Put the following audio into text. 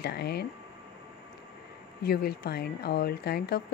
The end. You will find all kind of